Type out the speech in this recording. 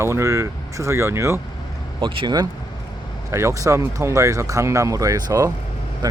오늘 추석 연휴 워킹은 역삼 통과해서 강남으로 해서.